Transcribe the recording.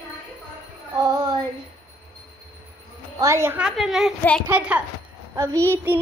और यहाँ पे मैं बैठा था अभी।